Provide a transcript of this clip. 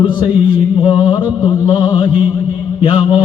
Hussain ഗാറത്തുല്ലാഹി യാ.